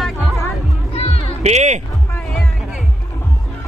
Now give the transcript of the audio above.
P.